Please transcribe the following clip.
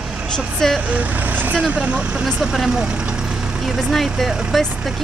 Щоб це нам принесло перемогу. І ви знаєте, без таких